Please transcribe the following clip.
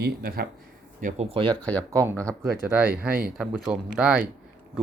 นี้นะครับ เดี๋ยวผมขออนุญาตขยับกล้องนะครับ เพื่อจะได้ให้ท่านผู้ชมได้